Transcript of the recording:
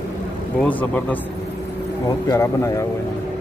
बहुत ज़बरदस्त, बहुत प्यारा बनाया हुआ है।